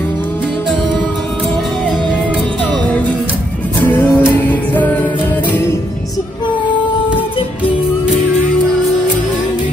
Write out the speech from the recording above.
You know I will adore you till eternity. So hold it be.